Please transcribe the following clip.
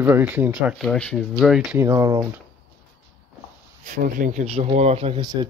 Very clean tractor, actually, very clean all around. Front linkage, the whole lot, like I said,